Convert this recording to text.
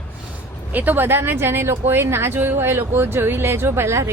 એ તો બધાને, જેને લોકોએ ના જોયું હોય એ લોકો જોઈ લેજો પહેલાં.